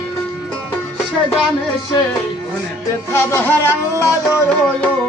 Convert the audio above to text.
সে জানে সে ব্যথা ধর আল্লাহ।